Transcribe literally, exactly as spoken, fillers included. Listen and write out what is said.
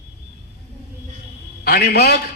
आणि मग.